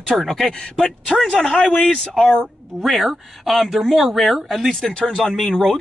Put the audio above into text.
Turn, okay? But turns on highways are rare. They're more rare, at least than turns on main roads.